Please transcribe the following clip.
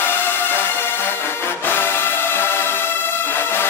(no speech)